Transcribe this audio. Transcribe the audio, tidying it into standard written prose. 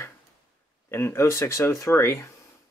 Then 0603.